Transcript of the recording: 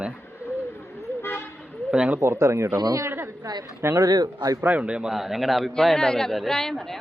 അപ്പോൾ ഞങ്ങൾ പുറത്തിറങ്ങി കേട്ടോ. അപ്പം ഞങ്ങളുടെ ഒരു അഭിപ്രായമുണ്ട്. ഞാൻ പറഞ്ഞു ഞങ്ങളുടെ അഭിപ്രായം എന്താണെന്ന് വെച്ചാൽ.